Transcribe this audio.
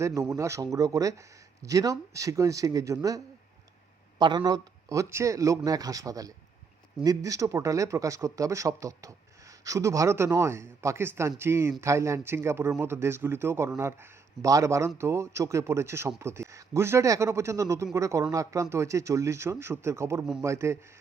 নমুনা সংগ্রহ করে জিনোম সিকোয়েন্সিংয়ের জন্য পাঠানো হচ্ছে লোকনায়ক হাসপাতালে। নির্দিষ্ট পোর্টালে প্রকাশ করতে হবে সব তথ্য। শুধু ভারতে নয়, পাকিস্তান, চীন, থাইল্যান্ড, সিঙ্গাপুরের মতো দেশগুলিতেও করোনার বাড়বাড়ন্ত চোখে পড়েছে সম্প্রতি। গুজরাটে এখনও পর্যন্ত নতুন করে করোনা আক্রান্ত হয়েছে 40 জন। সূত্রের খবর, মুম্বাইতে